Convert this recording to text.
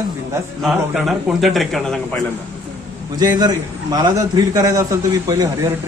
बिंदास. हा, करणार. कोणता ट्रेक करणार सांगा पहिल्यांदा. म्हणजे जर मला जर थ्रिल करायचं असेल तर मी पहिले हरिहर.